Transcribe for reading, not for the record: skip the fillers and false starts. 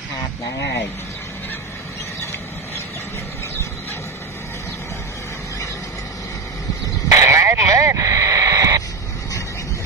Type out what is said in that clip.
ខាតហ្នឹងហើយ ណែនមែន។